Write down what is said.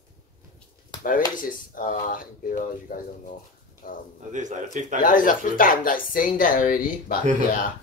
By the way, this is Imperial, if you guys don't know. This is like the fifth time. Yeah, it's the fifth time I'm like saying that already, but yeah.